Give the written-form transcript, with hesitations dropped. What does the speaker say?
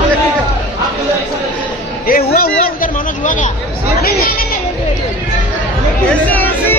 ये हुआ हुआ उधर मनोज हुआ क्या?